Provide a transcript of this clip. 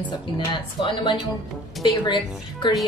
Sa Pinas. Kung ano man yung favorite Korean